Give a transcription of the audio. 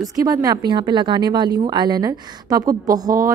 उसके बाद मैं आप यहाँ पे लगाने वाली हूँ आईलाइनर। तो आपको बहुत